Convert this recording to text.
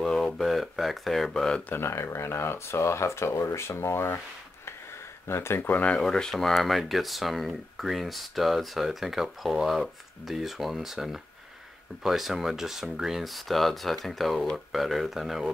Little bit back there, but then I ran out, so I'll have to order some more. And I think when I order some more, I might get some green studs. I think I'll pull out these ones and replace them with just some green studs. I think that will look better than it will.